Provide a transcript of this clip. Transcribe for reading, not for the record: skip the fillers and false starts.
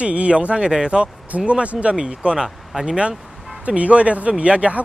이 영상에 대해서 궁금하신 점이 있거나 아니면 좀 이거에 대해서 좀 이야기하고